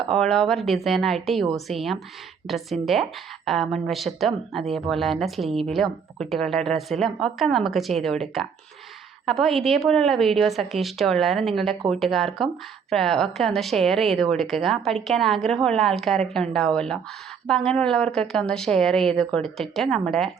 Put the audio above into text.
All over ഡിസൈനായിട്ട് use ചെയ്യാം. ഡ്രസ്സിന്റെ മുൻവശത്തും അതേപോലെ തന്നെ സ്ലീവിലും കുട്ടികളുടെ ഡ്രസ്സിലും ഒക്കെ നമുക്ക് ചെയ്ത് കൊടുക്കാം. അപ്പോൾ ഇതേപോലുള്ള വീഡിയോസൊക്കെ ഇഷ്ടമുള്ളവർ നിങ്ങളുടെ കൂട്ടുകാർക്കും ഒക്കെ ഒന്ന് ഷെയർ ചെയ്ത് കൊടുക്കുക. പഠിക്കാൻ ആഗ്രഹമുള്ള ആൾക്കാരൊക്കെ ഉണ്ടാവുമല്ലോ, അപ്പോൾ അങ്ങനെയുള്ളവർക്കൊക്കെ ഒന്ന് ഷെയർ ചെയ്ത് കൊടുത്തിട്ട് നമ്മുടെ